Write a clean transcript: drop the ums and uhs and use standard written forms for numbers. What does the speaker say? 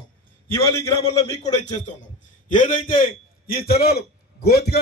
ఇవాళ ఈ గ్రామంలో మీకు కూడా ఇచ్చేస్తున్నాం. ఏదైతే ఈ స్థలాలు గోతిగా.